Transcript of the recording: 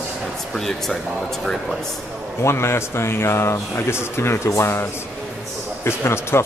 It's pretty exciting. It's a great place. One last thing, I guess it's community-wise. It's been a tough